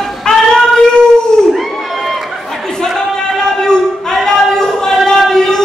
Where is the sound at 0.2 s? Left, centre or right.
Centre.